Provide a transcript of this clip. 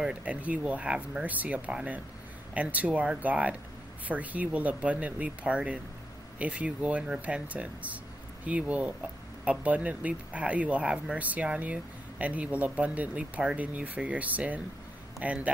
And he will have mercy upon him, and to our God, for he will abundantly pardon. If you go in repentance, he will have mercy on you, and he will abundantly pardon you for your sin. And